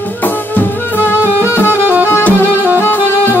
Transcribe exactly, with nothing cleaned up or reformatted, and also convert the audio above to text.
(no speech)